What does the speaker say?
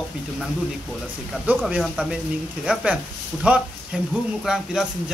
Okpi atum nangdun-ikpo. Lasi kadokave aphan tame ning thir-et pen puthot Hemphu Mukrang Pira Sinja.